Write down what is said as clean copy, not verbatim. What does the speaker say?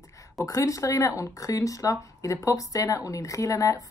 Wo Künstlerinnen und Künstler in der Popszene und in Kirchen.